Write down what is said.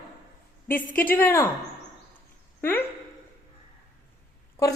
Biscuit വേണോ? ഉം? കുറച്ച്.